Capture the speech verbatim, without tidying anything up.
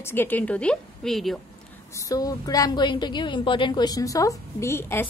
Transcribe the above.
Let's get into the video. So today I am going to give important questions of D S.